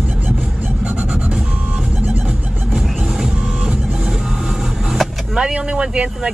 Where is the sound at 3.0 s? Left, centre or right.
Centre.